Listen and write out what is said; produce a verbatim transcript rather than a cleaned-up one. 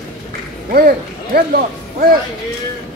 Wait, headlock, wait.